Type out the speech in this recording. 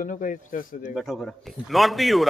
दोनों का ही 50 हो जाएगा। बैठो फिर। Not the.